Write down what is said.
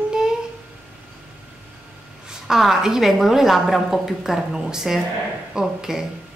Ah, gli vengono le labbra un po' più carnose. Ok.